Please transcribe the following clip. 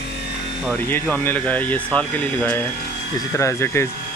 और ये जो हमने लगाया ये साल के लिए लगाया है, इसी तरह as it is.